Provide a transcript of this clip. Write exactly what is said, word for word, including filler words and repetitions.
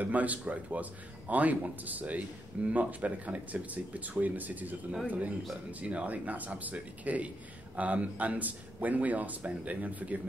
The most growth was. I want to see much better connectivity between the cities of the north of Oh, yeah, England. You know, I think that's absolutely key. Um, and when we are spending, and forgive me,